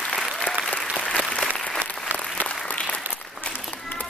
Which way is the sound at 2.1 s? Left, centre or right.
Right.